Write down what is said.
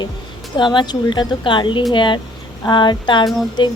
তো আমার চুলটা তো কার্লি হেয়ার, আর তার মধ্যে।